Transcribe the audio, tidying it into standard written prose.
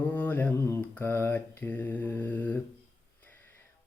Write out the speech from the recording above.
ഓലം കാറ്റ്.